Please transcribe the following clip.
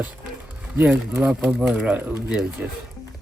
Нет, два помора в месяц.